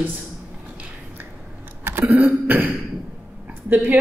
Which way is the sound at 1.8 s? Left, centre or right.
Right.